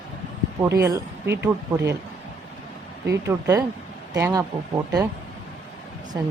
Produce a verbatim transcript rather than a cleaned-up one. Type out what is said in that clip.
பொரியல், பீட்ரூட் பொரியல். பீட்ரூட்டு தேங்காய் பூ போட்டு செஞ்சு.